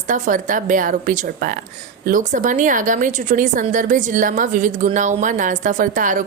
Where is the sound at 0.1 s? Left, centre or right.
Right.